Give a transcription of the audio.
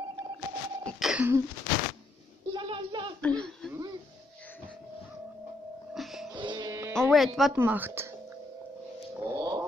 Alright, was macht?